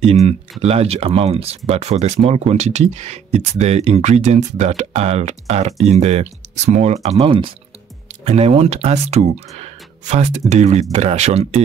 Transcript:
in large amounts, but for the small quantity, it's the ingredients that are in the small amounts. And I want us to first deal with ration A.